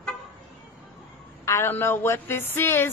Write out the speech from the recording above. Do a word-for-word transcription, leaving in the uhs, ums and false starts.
I don't know what this is.